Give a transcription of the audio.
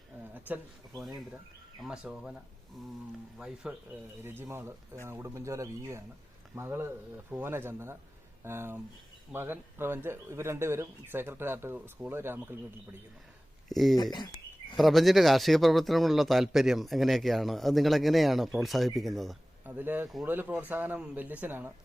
അച്ഛൻ ഭുവനേന്ദ്രൻ, അമ്മ Shobhana, wife രജിമോള്, Udumbanchola VA ആണ്. മകള് ഭുവന ചന്ദന, മകൻ പ്രപഞ്ച്. ഇവർ രണ്ടുപേരും Sacred heart school Ramakkal വീട്ടിൽ പഠിക്കുന്നു. ഈ പ്രപഞ്ചിന്റെ കാർഷിക പ്രവർത്തനങ്ങളുള്ള താല്പര്യം എങ്ങനെയൊക്കെയാണ്? അത് നിങ്ങളെങ്ങനെയാണ് പ്രോത്സാഹിപ്പിക്കുന്നത്? അതിൽ കൂടുതൽ പ്രോത്സാഹനം വല്യച്ഛനാണ്.